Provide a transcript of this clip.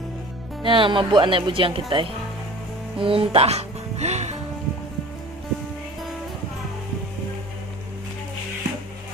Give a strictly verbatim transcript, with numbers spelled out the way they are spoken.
Nah, mabuk anak bujang kita. Muntah.